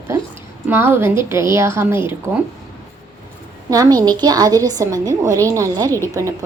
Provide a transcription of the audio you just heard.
மாவு வந்து ட்ரை ஆகாமல் இருக்கும். நாம் இன்றைக்கி அதிரசம் வந்து ஒரே நாளில் ரெடி பண்ண போகிறோம்.